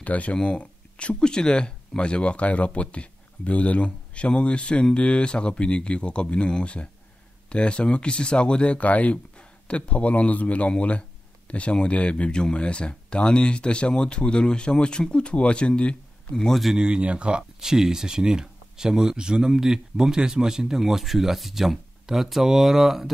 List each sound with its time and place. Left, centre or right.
0.0 s speech: left
16.3 s a man's voice: centre
16.7 s speech: centre